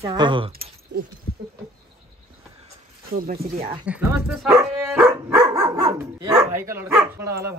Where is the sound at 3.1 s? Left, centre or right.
Right.